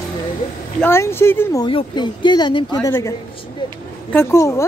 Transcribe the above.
Ya aynı şey değil mi o? Yok değil. Gel annem kenara gel. Kakao var.